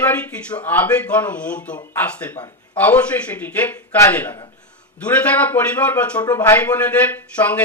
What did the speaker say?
পারিবারিক কিছু আবেগঘন মুহূর্ত আসতে পারে, অবশ্যই সেটিকে কাজে লাগান। দূরে থাকা পরিবার বা ছোট ভাই বোনেদের সঙ্গে।